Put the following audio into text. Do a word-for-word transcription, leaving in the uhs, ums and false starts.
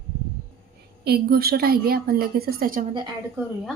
एक गोष्ट राहिली, आपण लगेचच त्याच्यामध्ये ॲड करूया.